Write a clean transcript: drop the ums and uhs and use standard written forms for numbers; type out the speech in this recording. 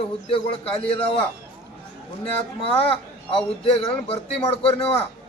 ಹುದ್ದೆಗಳು ಖಾಲಿ ಇದಾವ. ಪುಣ್ಯಾತ್ಮ, ಆ ಹುದ್ದೆಗಳನ್ನ ಭರ್ತಿ ಮಾಡ್ಕೋರಿ ನೀವು.